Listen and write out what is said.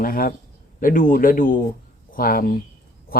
นะครับ แล้วดูความ